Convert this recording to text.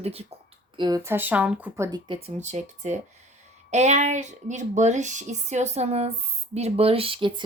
Buradaki taşan kupa dikkatimi çekti. Eğer bir barış istiyorsanız bir barış getir.